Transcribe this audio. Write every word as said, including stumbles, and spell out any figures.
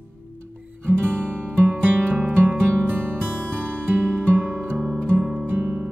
(no speech)